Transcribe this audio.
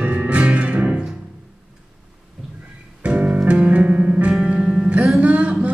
Ënner.